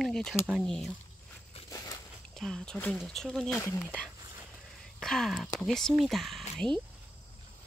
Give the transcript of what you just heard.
게 절반이에요. 자, 저도 이제 출근해야 됩니다. 가 보겠습니다.